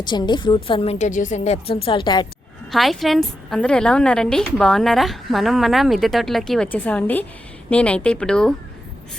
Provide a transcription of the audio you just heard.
అండి fruit fermented juice అండి, Epsom salt add. Hi friends, అందరూ ఎలా ఉన్నారండి? బాగున్నారా? మనం మన మిద్దె తోటలోకి వచ్చేసామండి. నేనైతే ఇప్పుడు